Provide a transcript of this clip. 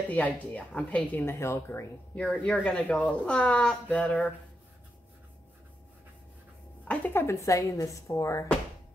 The idea. I'm painting the hill green. You're going to go a lot better. I think I've been saying this for